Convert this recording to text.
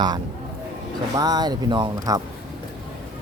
าน สบายเลยพี่น้องนะครับ